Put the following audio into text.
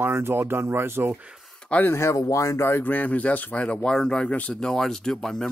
Wiring's all done right. So I didn't have a wiring diagram. He was asking if I had a wiring diagram. I said, no, I just do it by memory.